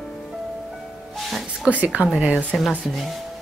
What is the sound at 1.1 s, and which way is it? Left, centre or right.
Speech, centre.